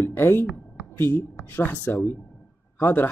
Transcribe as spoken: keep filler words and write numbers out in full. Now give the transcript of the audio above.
A P إيش راح تساوي؟ هذا راح.